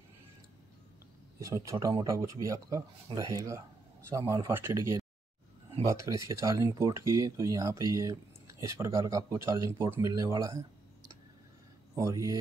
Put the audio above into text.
इसमें छोटा मोटा कुछ भी आपका रहेगा सामान फर्स्ट एड के। बात करें इसके चार्जिंग पोर्ट की, तो यहाँ पे ये इस प्रकार का आपको चार्जिंग पोर्ट मिलने वाला है। और ये।